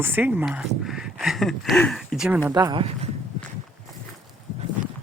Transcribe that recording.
Sigma. Idziemy na dach.